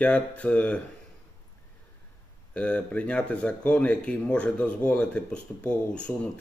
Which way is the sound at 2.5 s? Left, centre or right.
Centre.